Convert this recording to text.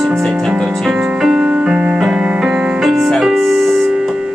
Shouldn't say tempo change, but notice how it's.